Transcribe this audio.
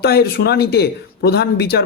সপ্তাহের শুনানিতে প্রধান বিচার।